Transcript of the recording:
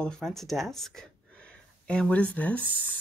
The front desk. And what is this?